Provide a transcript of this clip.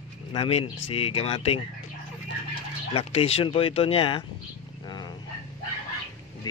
Namin, si Gamating. Lactation po ito niya.